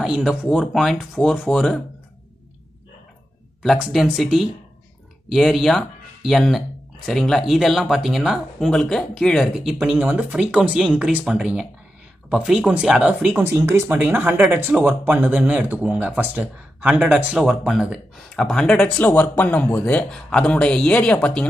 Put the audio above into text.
இந்த 4.44 flux density, area, என், சரிங்களா? இதெல்லாம் பார்த்தீங்கன்னா உங்களுக்கு கீழே இருக்குது. இப்போ நீங்கள் வந்து ஃப்ரீக்வன்சியை இன்க்ரீஸ் பண்ணுறீங்க. இப்போ ஃப்ரீக்வன்சி, அதாவது ஃப்ரீக்வன்சி இன்க்ரீஸ் பண்ணுறீங்கன்னா 100 ஹெர்ட்ஸில் ஒர்க் பண்ணுதுன்னு எடுத்துக்குவோங்க. ஃபஸ்ட்டு 100 ஹெர்ட்ஸில் ஒர்க் பண்ணுது. அப்போ 100 ஹெர்ட்ஸில் ஒர்க் பண்ணும்போது அதனுடைய ஏரியா பார்த்தீங்கன்னா